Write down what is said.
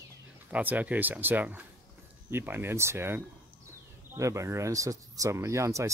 大家可以想象，100年前日本人是怎么样在。